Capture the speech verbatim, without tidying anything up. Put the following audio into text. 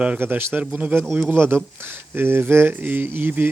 Arkadaşlar. Bunu ben uyguladım e, ve iyi bir